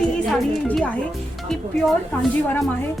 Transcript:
ही साडी जी आहे ही प्युअर कांजीवरम आहे.